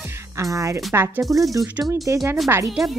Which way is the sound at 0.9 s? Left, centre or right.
Right.